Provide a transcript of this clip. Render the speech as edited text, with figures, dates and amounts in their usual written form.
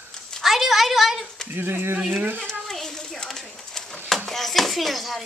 I do, I do, I do. You do, you do, you do. You're doing it the wrong way, Angel. Here, I'll show you. Yeah, I think she knows how to.